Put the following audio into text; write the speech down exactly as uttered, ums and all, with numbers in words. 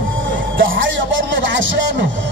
تحية برضه عشانه.